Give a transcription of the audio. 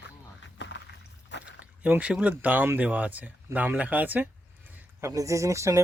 এবং সেগুলোর দাম দেওয়া আছে, দাম লেখা আছে। আপনি যে জিনিসটা নেবেন।